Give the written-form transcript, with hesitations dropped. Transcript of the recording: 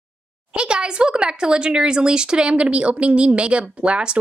Hey guys, welcome back to Legendaries Unleashed. Today I'm going to be opening the Mega Blastoise.